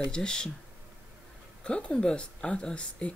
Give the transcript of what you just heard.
Digestion. Cucumbers act as a